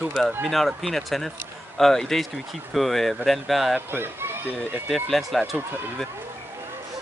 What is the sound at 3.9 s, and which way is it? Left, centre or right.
Speech, right.